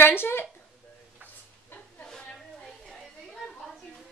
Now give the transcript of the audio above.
Drench it? Is anyone watching?